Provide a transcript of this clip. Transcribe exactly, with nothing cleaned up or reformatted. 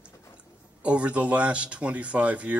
Over the last twenty-five years,